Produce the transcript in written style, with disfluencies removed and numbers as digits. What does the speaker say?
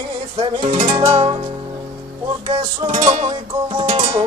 Dice, mira, porque soy como.